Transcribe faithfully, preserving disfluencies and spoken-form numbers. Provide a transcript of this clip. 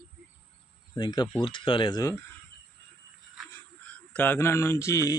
అది ఇంకా పూర్తి కాలేదు. కాకినాడ నుంచి.